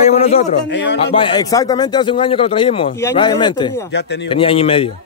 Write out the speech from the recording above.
Trajimos nosotros? Ah, vaya, exactamente hace un año que lo trajimos. Prácticamente. Ya tenía año y medio.